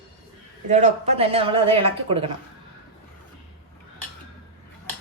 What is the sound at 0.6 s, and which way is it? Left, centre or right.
Speech, centre.